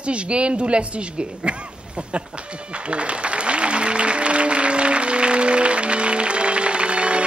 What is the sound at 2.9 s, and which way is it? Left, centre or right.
Applause, right.